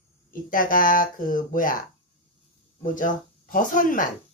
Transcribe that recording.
이따가 그 뭐죠? 버섯만.